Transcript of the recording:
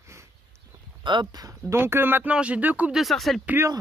Hop, donc maintenant j'ai deux coupes de sarcelles pures.